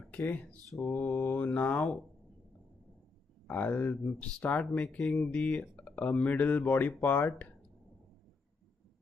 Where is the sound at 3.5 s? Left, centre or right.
Left.